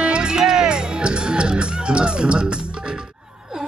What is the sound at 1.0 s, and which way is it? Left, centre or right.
Speech, right.